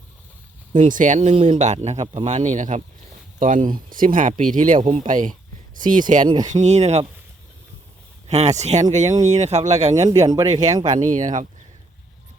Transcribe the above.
110,000 บาทนะครับ ประมาณนี้นะครับ ตอน15 ปีที่แล้วผมไป400,000ก็มีนะครับ500,000ก็ยังมีนะครับ แล้วก็เงินเดือนไม่ได้แพงป่านนี้นะครับ